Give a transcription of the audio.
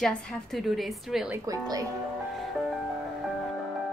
Just have to do this really quickly.